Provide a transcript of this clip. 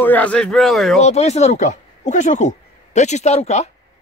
Já jsem špinavý, jo? No, podívej se ta ruka. Ukaž ruku. To je čistá ruka?